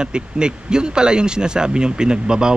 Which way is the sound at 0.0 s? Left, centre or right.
Right.